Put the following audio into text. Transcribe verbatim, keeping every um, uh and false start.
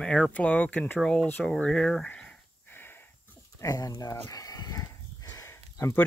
Airflow controls over here, and uh, I'm putting